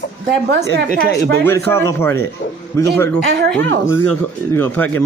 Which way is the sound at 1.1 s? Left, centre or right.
Centre.